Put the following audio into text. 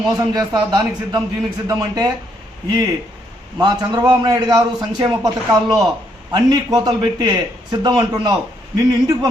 మోసం చేస్తా, దానికి సిద్ధం దీనికి సిద్ధం అంటే ఈ మా చంద్రబాబు నాయుడు గారు సంక్షేమ పథకాల్లో అన్ని కోతలు పెట్టి సిద్ధం అంటున్నావు. నిన్ను ఇంటికి.